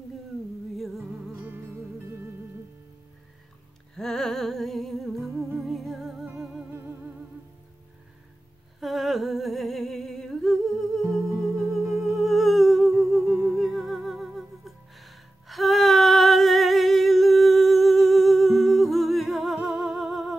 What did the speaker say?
Hallelujah. Hallelujah. Hallelujah.